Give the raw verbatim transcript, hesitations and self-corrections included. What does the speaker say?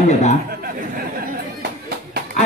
Ya ta?